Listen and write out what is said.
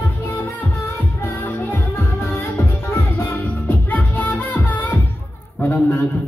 ولما.